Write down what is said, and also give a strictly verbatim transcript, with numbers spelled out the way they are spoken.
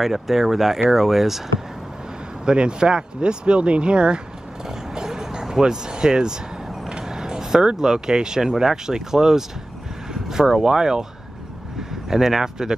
Right up there where that arrow is. But in fact, this building here was his third location, what actually closed for a while. And then after the